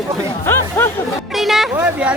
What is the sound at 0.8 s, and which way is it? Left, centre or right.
Speech, left.